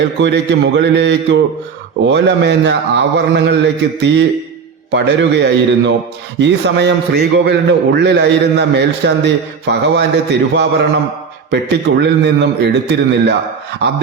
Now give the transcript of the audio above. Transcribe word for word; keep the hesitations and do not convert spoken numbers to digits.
മേൽക്കൂരയ്ക്ക് മുകളിലേക്ക് ഓലമേഞ്ഞ ആവരണങ്ങളിലേക്ക് തീ പടരുകയായിരുന്നു. ഈ സമയം ശ്രീകോവിലിന് ഉള്ളിലായിരുന്ന മേൽശാന്തി ഭഗവാന്റെ തിരുവാഭരണം പെട്ടിക്കുള്ളിൽ നിന്നും എടുത്തിരുന്നില്ല.